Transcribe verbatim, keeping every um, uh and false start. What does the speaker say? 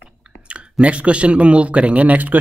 Next question पे move करेंगे। Next.